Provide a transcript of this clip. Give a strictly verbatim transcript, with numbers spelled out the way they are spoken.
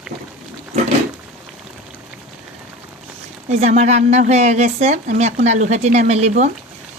এই যে আমার রান্না হয়ে গেছে, আমি এখন আলু ঘাটি নামে নিব।